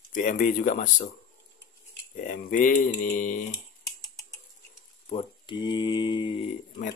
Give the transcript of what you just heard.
BMW juga Mas. BMW ini bodi.